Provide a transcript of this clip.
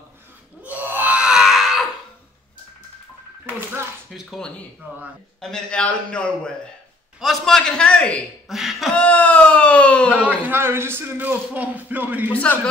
What was that? Who's calling you? Oh, and then out of nowhere. Oh, it's Mike and Harry! Oh! Mike and Harry, we're just in the middle of filming. What's up,